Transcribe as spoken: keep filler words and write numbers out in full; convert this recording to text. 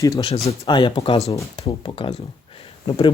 Світло ще за. А, я показував. Тьфу, показував. Ну, при.